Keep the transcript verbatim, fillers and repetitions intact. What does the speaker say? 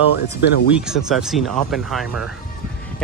Well, it's been a week since I've seen Oppenheimer.